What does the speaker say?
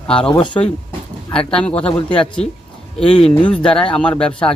আর অবশ্যই আরেকটা আমি কথা বলতে যাচ্ছি, এই নিউজ দ্বারাই আমার ব্যবসা।